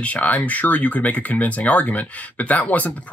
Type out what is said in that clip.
I'm sure you could make a convincing argument, but that wasn't the